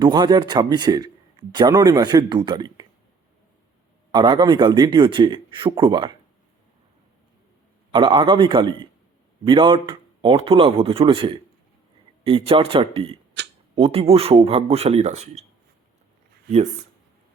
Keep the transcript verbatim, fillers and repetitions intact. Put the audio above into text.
দু হাজার ছাব্বিশের জানুয়ারি মাসের দু তারিখ, আর আগামীকাল দিনটি হচ্ছে শুক্রবার। আর আগামীকালই বিরাট অর্থলাভ হতে চলেছে এই চার চারটি অতীব সৌভাগ্যশালী রাশির। ইয়েস।